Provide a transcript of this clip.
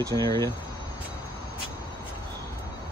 Kitchen area.